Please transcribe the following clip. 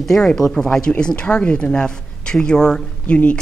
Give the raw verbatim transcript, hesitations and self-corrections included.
They're able to provide you isn't targeted enough to your unique.